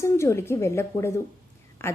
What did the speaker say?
జోలికి వెళ్ళకూడదు.